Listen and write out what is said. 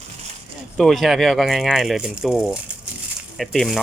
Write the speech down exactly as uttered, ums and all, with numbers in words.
ตู้แช่พี่อ้อยก็ง่าย ๆ เลยเป็นตู้ ไอติมเนาะ